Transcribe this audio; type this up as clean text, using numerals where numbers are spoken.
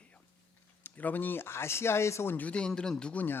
여러분이 아시아에서 온 유대인들은 누구냐?